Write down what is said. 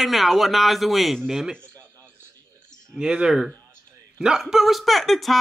Now. I want Nas to win, damn it. Yes, sir. No, but respect the